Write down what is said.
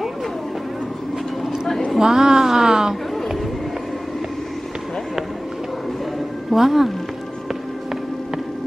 Wow. Wow.